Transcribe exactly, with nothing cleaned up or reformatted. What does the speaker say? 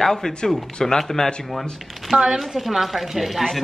Outfit too, so not the matching ones. Oh, let me take him off first, yeah, guys.